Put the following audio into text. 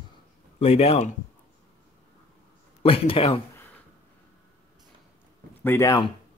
Lay down. Lay down. Lay down.